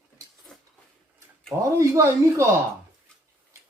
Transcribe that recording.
바로 이거 아닙니까?